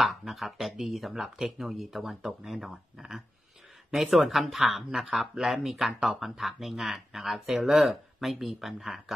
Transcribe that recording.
ล่านะครับ แต่ดีสำหรับเทคโนโลยีตะวันตกแน่นอนนะ ในส่วนคำถามนะครับ และมีการตอบคำถามในงานนะครับ Celer ไม่มีปัญหากับ